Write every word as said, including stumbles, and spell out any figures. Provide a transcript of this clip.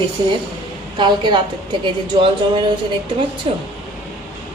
বেসিনের কালকে রাতের থেকে যে জল জমে রয়েছে দেখতে পাচ্ছ?